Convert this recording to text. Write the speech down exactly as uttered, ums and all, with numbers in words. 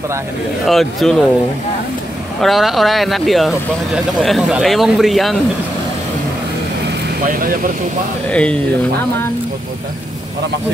Terakhir ya. Ojo lo. Ora ora ora enak ya. Kayak wong mriyang. Main aja percuma. Iya. Aman. Orang.